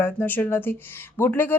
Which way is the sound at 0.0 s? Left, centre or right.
Left.